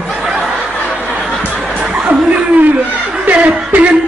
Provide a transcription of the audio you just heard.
Bepin.